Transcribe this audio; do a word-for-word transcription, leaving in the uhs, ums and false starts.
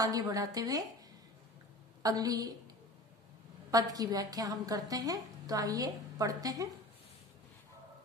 आगे बढ़ाते हुए अगली पद की व्याख्या हम करते हैं, तो आइए पढ़ते हैं।